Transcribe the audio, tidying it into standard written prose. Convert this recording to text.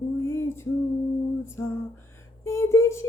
주사 내 대신.